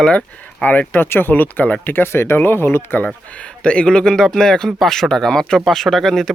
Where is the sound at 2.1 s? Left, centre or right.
Left.